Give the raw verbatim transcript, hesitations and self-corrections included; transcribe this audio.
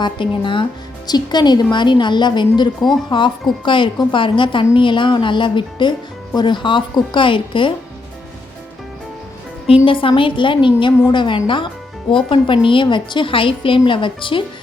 பார்த்தீங்கன்னா சிக்கன் இது மாதிரி நல்லா வெந்திருக்கும், ஹாஃப் குக்காக இருக்கும். பாருங்கள், தண்ணியெல்லாம் நல்லா விட்டு ஒரு ஹாஃப் குக்காக இருக்குது. இந்த சமயத்தில் நீங்கள் மூட வேண்டாம், ஓப்பன் பண்ணியே வச்சு ஹை ஃப்ளேமில் வச்சு.